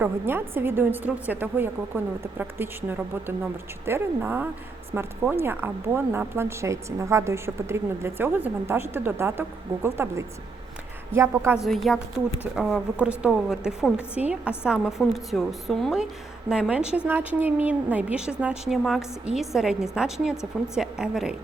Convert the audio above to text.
Доброго дня, це відеоінструкція того, як виконувати практичну роботу номер 4 на смартфоні або на планшеті. Нагадую, що потрібно для цього завантажити додаток Google Таблиці. Я показую, як тут використовувати функції, а саме функцію суми, найменше значення min, найбільше значення max і середнє значення – це функція average.